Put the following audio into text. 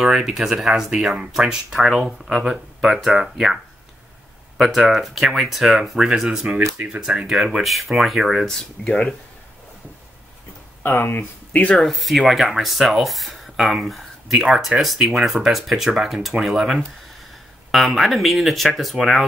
Blu-ray because it has the French title of it, but yeah. But can't wait to revisit this movie to see if it's any good, which from what I hear, it's good. These are a few I got myself. The Artist, the winner for Best Picture back in 2011. I've been meaning to check this one out.